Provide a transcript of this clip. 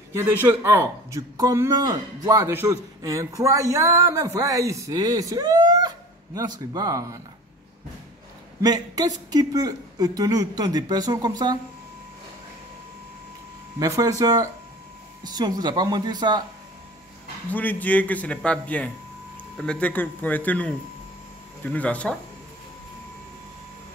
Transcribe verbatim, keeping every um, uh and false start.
Il y a des choses hors du commun, voire des choses incroyables, mes frères ici. Mais qu'est-ce qui peut étonner autant de personnes comme ça? Mes frères et sœurs, si on ne vous a pas montré ça, vous nous direz que ce n'est pas bien. Permettez que, permettez-nous de nous asseoir.